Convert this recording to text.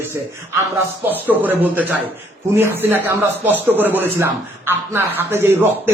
আমরা স্পষ্ট করে বলতে চাই, খুনি হাসিনাকে আমরা স্পষ্ট করে বলেছিলাম, আপনার হাতে যেই রক্তের